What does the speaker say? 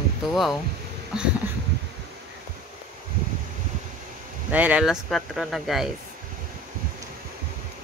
Tuwa oh. Dahil alas 4 na guys.